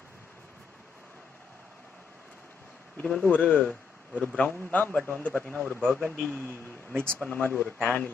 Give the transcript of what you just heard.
இது வந்து ஒரு ப்ரௌன் தான், பட் வந்து பார்த்திங்கன்னா ஒரு பர்கண்டி மிக்ஸ் பண்ண மாதிரி ஒரு டேன்.